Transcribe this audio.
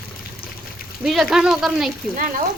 બીજો ઘણો કરી નાખ્યું. ના ના.